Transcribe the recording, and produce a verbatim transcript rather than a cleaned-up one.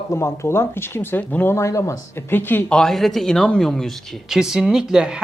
Aklı mantığı olan hiç kimse bunu onaylamaz. E peki ahirete inanmıyor muyuz ki? Kesinlikle.